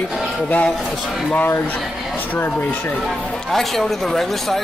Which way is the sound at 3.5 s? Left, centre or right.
Centre.